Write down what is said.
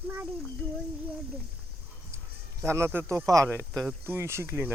মারি দইয়ে দে। জান্নাতে তো পারে, তা তুই শিখলি না।